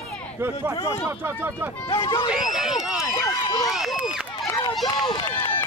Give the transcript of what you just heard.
Good. Drive, drive, drive, drive, drive, drive. There you go. Come on, go!